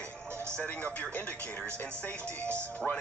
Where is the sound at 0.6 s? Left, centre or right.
Left.